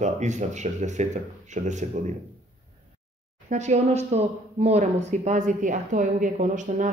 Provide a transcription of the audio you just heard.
Iznad 60 godina. Znači ono što moramo svi paziti, a to je uvijek ono što naš